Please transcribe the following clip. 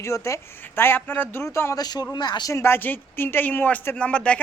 ভিডিওতে। তাই আপনারা দ্রুত আমাদের শোরুমে আসেন বা যেই তিনটা imo WhatsApp number দেখা।